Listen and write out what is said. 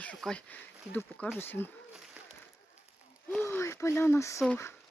Шукай. Іду покажу всім. Ой, поляна сов.